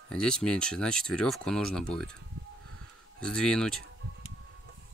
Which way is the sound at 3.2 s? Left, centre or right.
Centre.